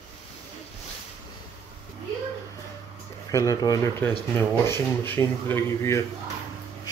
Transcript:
पहला टॉयलेट है, इसमें वॉशिंग मशीन भी लगी हुई है।